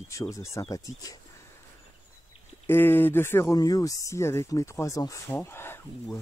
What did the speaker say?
Choses sympathiques. Et de faire au mieux aussi avec mes trois enfants, où